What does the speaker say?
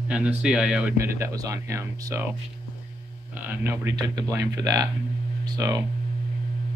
And the CIO admitted that was on him, so nobody took the blame for that. So.